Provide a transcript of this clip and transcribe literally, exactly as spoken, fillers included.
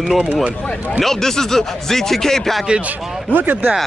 Normal one. Nope, this is the Z T K package. Look at that.